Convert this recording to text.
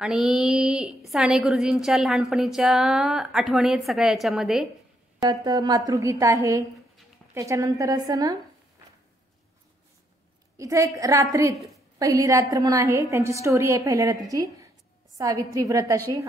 आणि साने गुरुजींच्या लहानपणीच्या आठवणी आहेत सगळ्या याच्यामध्ये. त्यात मातृगीत आहे. त्याच्यानंतर असं ना इथं एक रात्रीत पहिली रात्र म्हणून आहे, त्यांची स्टोरी आहे पहिल्या रात्रीची, सावित्री व्रत अशी.